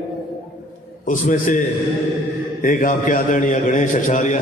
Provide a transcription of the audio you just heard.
उसमें से एक आपके आदरणीय गणेश आचार्य।